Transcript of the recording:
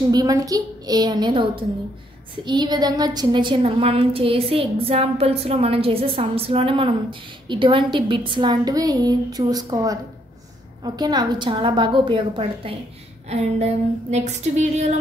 B మనకి ఏ అనేది అవుతుంది. ఈ విధంగా చిన్న చిన్న మనం చేసే ఎగ్జాంపుల్స్లో, మనం చేసే సమ్స్లోనే మనం ఇటువంటి బిట్స్ లాంటివి చూసుకోవాలి. ఓకేనా? అవి చాలా బాగా ఉపయోగపడతాయి. అండ్ నెక్స్ట్ వీడియోలో.